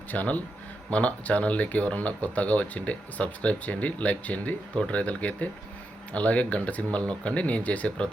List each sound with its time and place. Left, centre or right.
0.1 s speech: left